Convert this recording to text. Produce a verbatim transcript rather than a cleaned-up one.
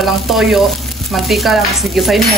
Walang toyo, mantika lang, tapos gigisahin mo.